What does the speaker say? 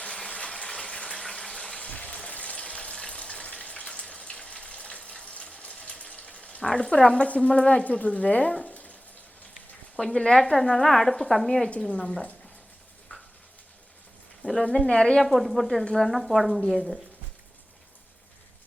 அடுப்பு ரொம்ப சிம்மில் தான் வச்சு விட்ருக்குது. கொஞ்சம் லேட்டானாலும் அடுப்பு கம்மியாக வச்சுக்கணும் நம்ம. இதில் வந்து நிறையா போட்டு போட்டு எடுக்கலான்னா போட முடியாது.